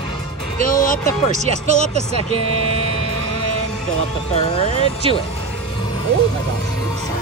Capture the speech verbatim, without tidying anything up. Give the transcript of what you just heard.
Fill up the first. Yes, fill up the second. Fill up the third. Do it. Oh my gosh.